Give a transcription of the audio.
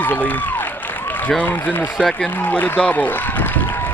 Easily. Jones in the second with a double.